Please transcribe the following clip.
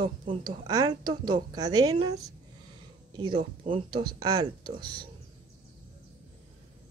Dos puntos altos, dos cadenas y dos puntos altos.